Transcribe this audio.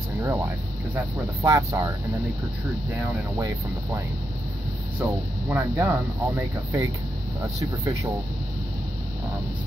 in real life, because that's where the flaps are, and then they protrude down and away from the plane. So when I'm done, I'll make a fake, a superficial